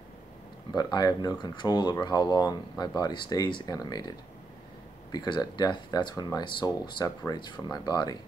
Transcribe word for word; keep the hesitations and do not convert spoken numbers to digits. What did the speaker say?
But I have no control over how long my body stays animated, because at death, that's when my soul separates from my body.